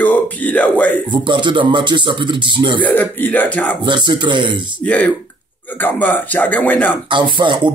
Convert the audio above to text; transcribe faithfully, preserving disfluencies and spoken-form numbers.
Piig la wɛ. Vous partez dans Matthieu chapitre dix-neuf, Vɛrsa piig la tãabo. Verset treize. Ye kamba sak Wẽnnaam. Enfants,